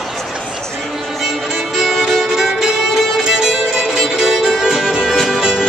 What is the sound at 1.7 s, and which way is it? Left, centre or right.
Music, centre.